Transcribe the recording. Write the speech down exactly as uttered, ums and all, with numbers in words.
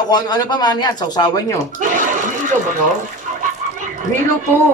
Kung ano-ano pa man yan, sausawan nyo. May ilaw ba to? May ilaw to.